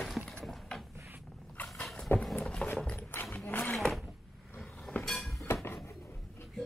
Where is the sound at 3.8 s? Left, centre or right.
Centre.